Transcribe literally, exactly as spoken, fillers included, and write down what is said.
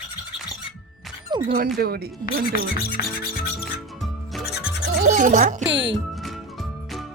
ঘন্টু বুড়ি, ঘন্টু বুড়ি। কি মা?